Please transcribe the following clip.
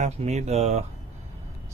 Have made a.